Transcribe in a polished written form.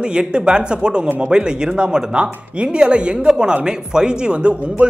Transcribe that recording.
8 pant support உங்க மொபைல்ல இருந்தா மட்டும்தான் இந்தியால எங்க போனாலுமே 5G வந்து உங்கள்.